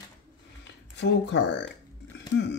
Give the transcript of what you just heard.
Fool card.